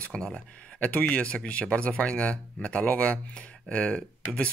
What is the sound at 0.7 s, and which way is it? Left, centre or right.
Speech, left.